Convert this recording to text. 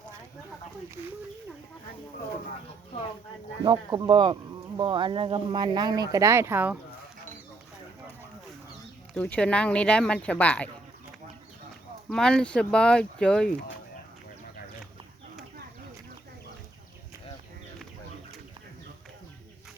นกก็บ่อันนั้นก็มานั่งนี่ก็ได้เท่า ตูเชิญนั่งนี่ได้มันสบาย มันสบายใจ